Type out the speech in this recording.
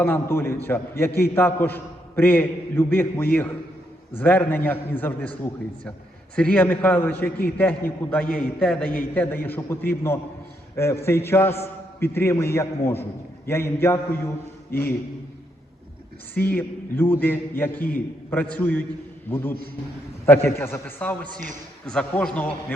Анатолійовича, який також при любих моїх зверненнях він завжди слухається. Сергія Михайловича, який техніку дає, і те дає, і те дає, що потрібно в цей час, підтримує як можуть. Я їм дякую, і всі люди, які працюють, будуть, так як я записав усі, за кожного ми.